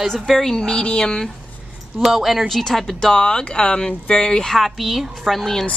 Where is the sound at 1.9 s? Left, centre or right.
Centre.